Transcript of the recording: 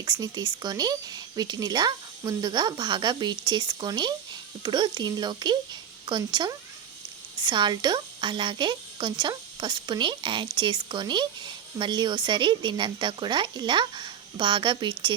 ఎగ్స్ని తీసుకొని వీటిని ఇలా ముందుగా బాగా బీట్ చేసుకొని ఇప్పుడు దీనిలోకి కొంచెం సాల్ట్ అలాగే కొంచెం పసుపుని యాడ్ చేసుకొని మళ్ళీ ఒకసారి దీన్నంతా కూడా ఇలా బాగా బీట్.